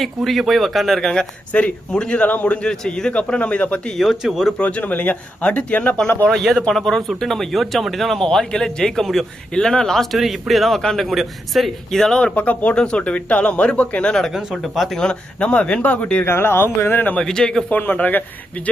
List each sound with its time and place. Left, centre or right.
0.3 s a man's voice: centre
1.5 s a man's voice: left
1.9 s speech: centre
2.6 s a man's voice: centre
3.9 s a man's voice: centre
4.6 s speech: left
6.4 s a man's voice: centre
12.2 s speech: left
12.7 s speech: centre
14.3 s a man's voice: centre
14.9 s speech: centre
16.2 s speech: left
17.2 s a man's voice: centre
17.7 s a man's voice: left